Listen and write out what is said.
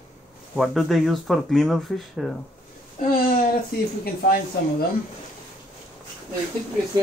What do they use for cleaner fish? Let's see if we can find some of them. They typically swim.